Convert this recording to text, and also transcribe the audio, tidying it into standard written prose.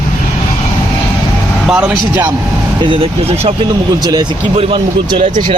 বারোমাসি জাম, এই যে দেখতে পাচ্ছেন সব কিন্তু মুকুল চলে আসছে। কি পরিমাণ মুকুল চলে আসছে সেটা।